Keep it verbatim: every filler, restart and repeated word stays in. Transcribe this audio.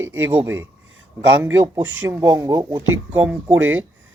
এগোবে। গাঙ্গেয় পশ্চিমবঙ্গ অতিক্রম করে।